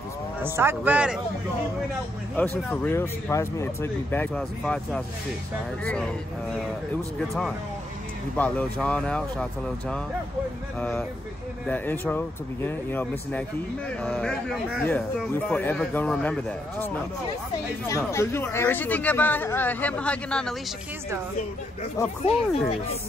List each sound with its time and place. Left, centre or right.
0.4 s speech: centre
2.7 s speech: centre
7.2 s speech: centre
21.9 s speech: left